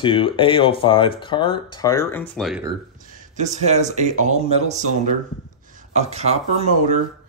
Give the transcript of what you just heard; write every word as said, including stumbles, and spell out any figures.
To A oh five car tire inflator. This has a all metal cylinder, a copper motor,